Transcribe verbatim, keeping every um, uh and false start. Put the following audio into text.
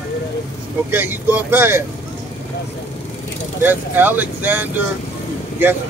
Okay, he's going past. That's Alexander. Guess.